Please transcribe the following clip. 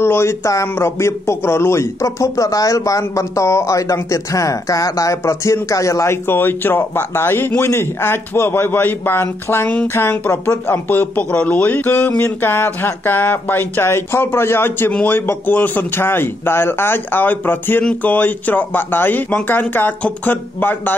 លុយតាមរបៀបពុករលួយ។ ប្រភពដដែលបានបន្តឲ្យដឹងទៀតថា ការដែលប្រធានការិយាល័យគយច្រកបាក់ដៃមួយនេះអាចធ្វើអ្វីៗបានខ្លាំងខាងប្រព្រឹត្តអំពើពុករលួយ គឺមានការសហការបែងចែកផលប្រយោជន៍ជាមួយបុគ្គលសុនឆាយ ដែលអាចឲ្យប្រធានគយច្រកបាក់ដៃបង្កើនការខុបខិតបើកដៃ។